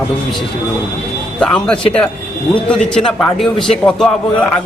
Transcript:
মাধব বিশ্বাসের। তো আমরা সেটা গুরুত্ব দিচ্ছি না। পার্টি অফিসে কত আগুন।